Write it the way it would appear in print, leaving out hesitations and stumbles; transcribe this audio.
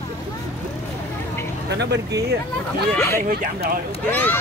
Tao nói bên kia, đây hơi chạm rồi, ok.